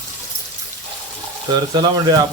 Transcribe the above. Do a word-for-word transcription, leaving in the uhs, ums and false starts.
तर चला म्हणजे आपण.